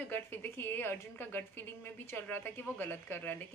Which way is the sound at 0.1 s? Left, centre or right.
Left.